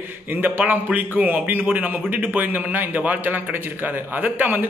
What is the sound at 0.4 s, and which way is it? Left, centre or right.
A man's voice, right.